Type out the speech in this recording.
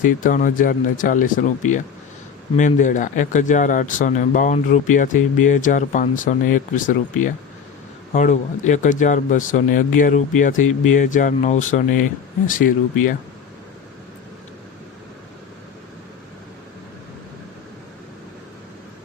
3040 રૂપિયા. મેંદરડા 1852 રૂપિયાથી 2521 રૂપિયા. હળવદ 1211 રૂપિયાથી 2980 રૂપિયા.